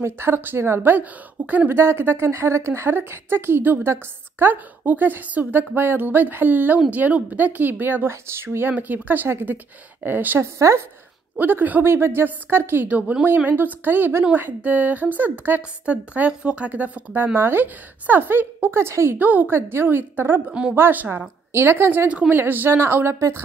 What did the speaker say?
ما يتحرقش لينا البيض. وكنبدا هكذا كنحرك نحرك حتى كيذوب داك السكر، وكتحسوا بداك بياض البيض بحال اللون ديالو بدا كيبيض واحد شوية، ما كيبقاش هكذاك شفاف، وداك الحبيبات ديال السكر كيذوبوا. المهم عنده تقريبا واحد 5 دقائق 6 دقائق فوق هكذا فوق bain-marie صافي، وكتحيدوه وكديروه يتطرب مباشرة. الا كانت عندكم العجانه او la pétrin.